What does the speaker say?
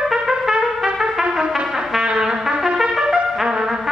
(no speech)